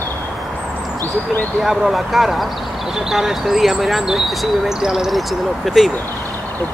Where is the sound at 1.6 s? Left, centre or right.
Centre.